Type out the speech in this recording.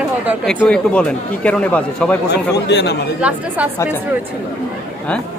একটু একটু বলেন কি কারণে বাজে, সবাই প্রশংসা করছে। লাস্টে সাসপেন্স রয়েছিল। হ্যাঁ।